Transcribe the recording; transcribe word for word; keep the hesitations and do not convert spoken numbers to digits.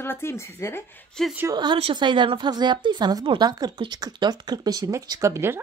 Hatırlatayım sizlere. Siz şu haroşa sayılarını fazla yaptıysanız buradan kırk üç, kırk dört, kırk beş ilmek çıkabilir.